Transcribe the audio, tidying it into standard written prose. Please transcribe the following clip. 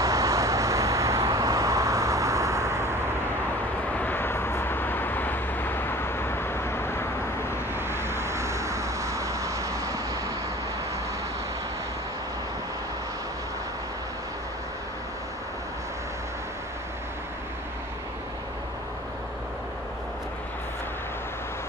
(no speech)